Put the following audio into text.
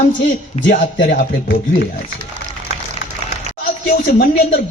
છે જે અત્યારે આપણે ભોગવી રહ્યા છે. વાત કેવું છે, મનની અંદર.